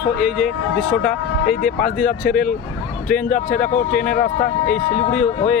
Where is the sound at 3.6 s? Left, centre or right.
Left.